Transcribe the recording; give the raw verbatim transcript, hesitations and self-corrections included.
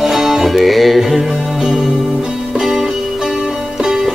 With air.